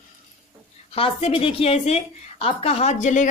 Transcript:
हाथ से भी देखिए ऐसे आपका हाथ जलेगा।